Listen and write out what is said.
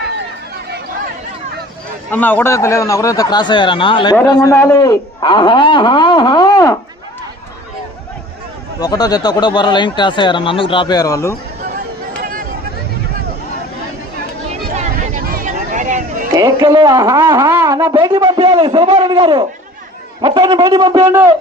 అన్న ఒకటో జత లేదన్న, ఒకటో జత క్రాస్ అయ్యారన్న. దూరంగా ఉండాలి. ఆహా ఆహా. ఒకటో జత ఒకటో బర్ర లైన్ క్రాస్ అయ్యారన్న, అందుకు డ్రాప్ అయ్యారు వాళ్ళు. కేకలు ఆహా ఆహా అన్న బయటికి పంపించాలి. శివబారెడ్డి గారు మొత్తాన్ని బయటికి పంపించండి.